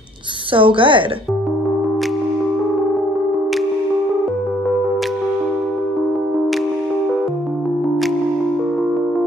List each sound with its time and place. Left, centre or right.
0.5 s a woman's voice: centre